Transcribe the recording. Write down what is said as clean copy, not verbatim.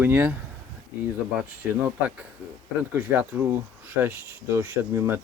Płynie i zobaczcie, no tak, prędkość wiatru 6 do 7 metrów.